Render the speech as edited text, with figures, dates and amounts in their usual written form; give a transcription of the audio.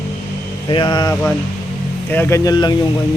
Kaya ganyan lang yung.